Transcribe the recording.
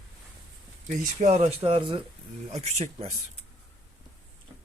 Ve hiçbir araçta arıza akü çekmez.